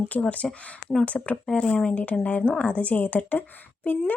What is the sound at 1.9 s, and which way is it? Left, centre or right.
A woman's voice, left.